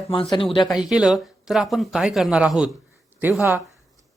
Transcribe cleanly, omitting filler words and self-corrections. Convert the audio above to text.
माणसाने उद्या काही केलं तर आपण काय करणार आहोत? तेव्हा.